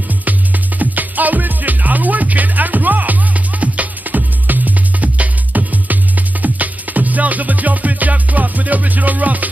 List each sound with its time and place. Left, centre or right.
0.2 s music: right